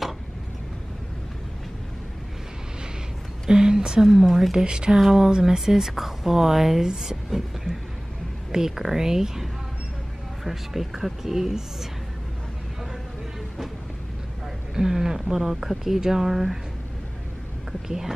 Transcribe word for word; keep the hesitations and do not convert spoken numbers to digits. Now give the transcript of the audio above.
And some more dish towels. Missus Claus Bakery. Fresh baked cookies. And a little cookie jar. Cookie hat.